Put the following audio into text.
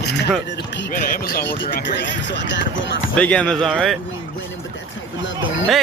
We got an Amazon worker out here. Big Amazon, right? Hey!